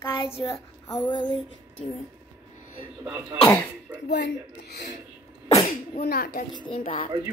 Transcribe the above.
Guys are really doing when we're not texting back.